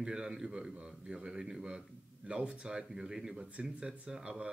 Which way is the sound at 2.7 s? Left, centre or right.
Centre.